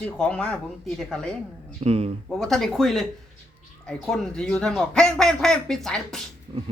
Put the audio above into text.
ซื้อของมาผมตีแต่คาเล้ง อืม บอกว่าท่านได้คุยเลย ไอ้คนที่อยู่ทางนอกแพงแพงแพงปิดสาย